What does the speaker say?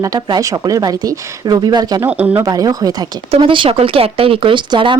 রান্নাটা প্রায় সকলের বাড়িতেই রবিবার কেন অন্য বারেও হয়ে থাকে। তোমাদের সকলকে একটাই রিকোয়েস্ট, যারা